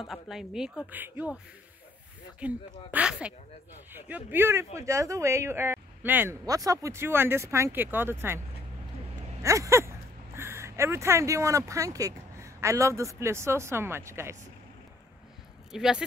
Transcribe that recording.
Apply makeup, you are fucking perfect. You're beautiful just the way you are. Man, what's up with you and this pancake all the time? Every time do you want a pancake? I love this place so, so much, guys. If you are sitting